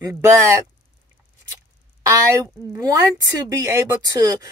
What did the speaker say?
But I want to be able to